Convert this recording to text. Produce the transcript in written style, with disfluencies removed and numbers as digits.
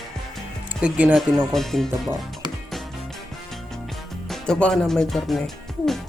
Lagyan natin ng konting taba. Taba na may karne.